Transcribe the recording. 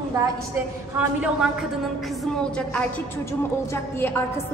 İşte hamile olan kadının kızı mı olacak, erkek çocuğu mu olacak diye arkasında.